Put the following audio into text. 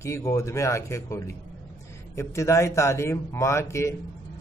की गोद में आंखें खोली। इब्तिदाई तालीम माँ के।